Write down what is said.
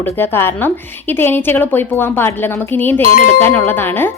കൊടുക്കുക. കാരണം ഈ തേനീച്ചകൾ പോയി പോകാൻ പാടില്ല, നമുക്ക് ഇനിയും തേനെടുക്കാനുള്ളതാണ്.